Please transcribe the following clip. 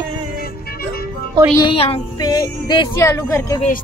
और ये यहाँ पे देसी आलू घर के बेचते।